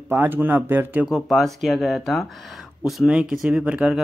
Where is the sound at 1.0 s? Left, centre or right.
Centre.